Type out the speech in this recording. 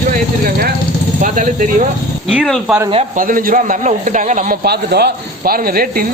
ரூபா ஏற்றிருக்காங்க, பார்த்தாலே தெரியும். ஈரல் பாருங்க 15 ரூபா. அந்த அண்ணன் விட்டுட்டாங்க, நம்ம பார்த்துட்டோம். பாருங்க ரேட்.